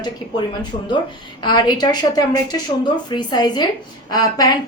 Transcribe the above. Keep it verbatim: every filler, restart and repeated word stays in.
কি পরিমাণ সুন্দর। আর এটার সাথে আমরা একটা সুন্দর ফ্রি সাইজের প্যান্ট।